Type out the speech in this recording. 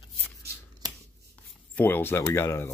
Foils that we got out of the